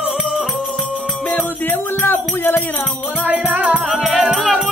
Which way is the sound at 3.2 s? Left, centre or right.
Right.